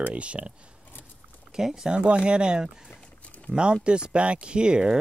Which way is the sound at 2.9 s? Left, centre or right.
Left.